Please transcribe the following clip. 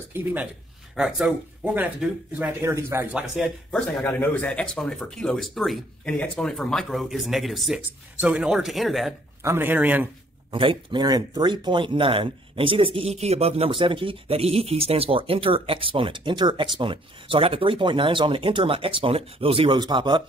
PVMagic. All right, so what we're gonna have to do is we have to enter these values. Like I said, first thing I gotta know is that exponent for kilo is 3, and the exponent for micro is -6. So in order to enter that, I'm gonna enter in, okay, I'm entering in 3.9. Now you see this EE key above the number 7 key? That EE key stands for enter exponent, enter exponent. So I got the 3.9, so I'm gonna enter my exponent. Little zeros pop up.